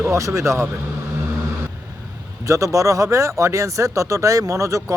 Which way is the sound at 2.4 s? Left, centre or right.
Right.